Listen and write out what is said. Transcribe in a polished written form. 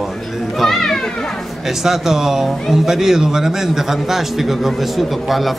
Tony. È stato un periodo veramente fantastico che ho vissuto qua alla